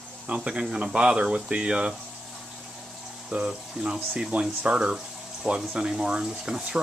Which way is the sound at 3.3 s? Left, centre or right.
Right.